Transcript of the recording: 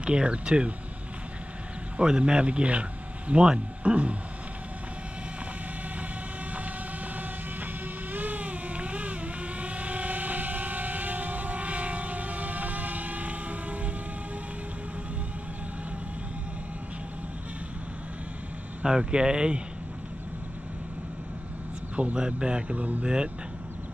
Air 2 or the Mavic Air 1. Okay, let's pull that back a little bit.